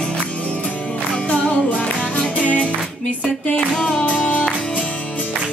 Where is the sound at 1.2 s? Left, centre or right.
Left.